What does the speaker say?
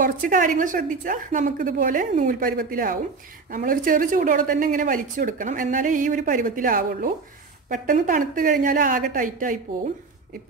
കുറച്ച് കാര്യങ്ങൾ ശ്രദ്ധിച്ചാൽ നമുക്കിതുപോലെ നൂൽ പരുവത്തിലാവും. നമ്മളൊരു ചെറു ചൂടോടെ തന്നെ ഇങ്ങനെ വലിച്ചു കൊടുക്കണം, എന്നാലേ ഈ ഒരു പരുവത്തിലാവുള്ളൂ. പെട്ടെന്ന് തണുത്ത് കഴിഞ്ഞാൽ ആകെ ടൈറ്റായി പോവും.